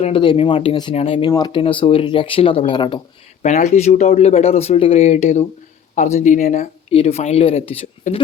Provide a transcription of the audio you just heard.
പറയേണ്ടത് Amy മാർട്ടിനസിനെയാണ്. Amy Martinez ഒരു രക്ഷയില്ലാത്ത പ്ലെയർ കേട്ടോ. പെനാൽറ്റി ഷൂട്ട് ഔട്ടിൽ better result create ചെയ്തു, അർജൻറ്റീനേനെ ഈ ഒരു ഫൈനൽ വരെ എത്തിച്ചു. എന്നിട്ട്.